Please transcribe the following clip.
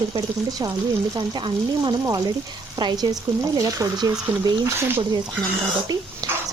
పెట్టుకుంటే చాలు. ఎందుకంటే అన్నీ మనం ఆల్రెడీ ఫ్రై చేసుకున్నవి లేదా పొడి చేసుకుని వేయించుకొని పొడి చేసుకున్నాం కాబట్టి.